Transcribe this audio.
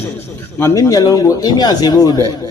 ငါမင်းမျက်လုံးကိုအေးမြစေဖို့အတွက်။